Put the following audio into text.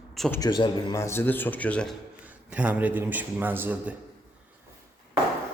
Çox gözəl bir mənzildir, çox gözəl təmir edilmiş bir mənzildir.